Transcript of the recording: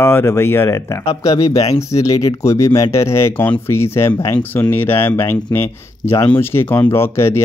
रवैया रहता है। आपका भी बैंक से रिलेटेड कोई भी मैटर है, अकाउंट फ्रीज है, बैंक सुन नहीं रहा है, बैंक ने जानबूझ के अकाउंट ब्लॉक कर दिया।